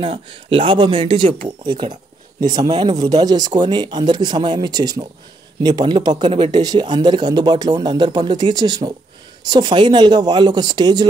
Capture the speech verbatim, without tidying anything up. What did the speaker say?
లాభం ఏంటి చెప్పు. ఇక్కడ నీ సమయాన్ని వృధా చేసుకొని అందరికీ సమయం ఇచ్చేసినావు, నీ పనులు పక్కన పెట్టేసి అందరికి అందుబాటులో ఉండి అందరి పనులు తీర్చేసినావు. సో ఫైనల్గా వాళ్ళు ఒక స్టేజ్లో.